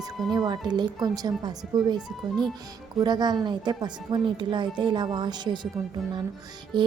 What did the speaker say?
వేసుకొని వాటిలో కొంచెం పసుపు వేసుకొని కూరగాయలను అయితే పసుపు నీటిలో అయితే ఇలా వాష్ చేసుకుంటున్నాను. ఏ.